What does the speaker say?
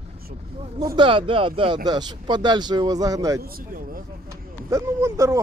Ну да, чтоб подальше его загнать. Тут сидел, да? Да ну вон дорога.